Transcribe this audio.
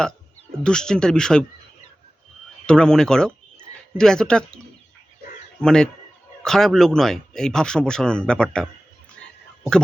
দুশ্চিন্তার বিষয় তোমরা মনে করো, কিন্তু এতটা মানে খারাপ লোক নয় এই ভাব সম্প্রসারণ ব্যাপারটা। ওকে।